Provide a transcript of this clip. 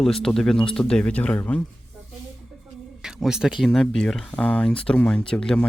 199 гривень. Ось такий набір інструментів для